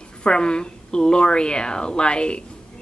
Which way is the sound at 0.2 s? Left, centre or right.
Left.